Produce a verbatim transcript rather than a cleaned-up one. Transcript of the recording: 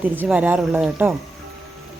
തിരിച്ച് വരാറുള്ളത് കേട്ടോ.